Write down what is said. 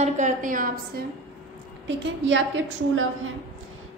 करते हैं आपसे, ठीक है। ये आपके ट्रू लव हैं।